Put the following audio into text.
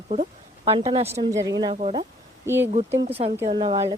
పంట నష్టం జరిగినా కూడా ఈ గుర్తింపు సంఖ్య ఉన్న వాళ్ళకి.